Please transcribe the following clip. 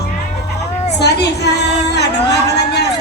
สวัสดีค่ะน้องไม้พลัญญา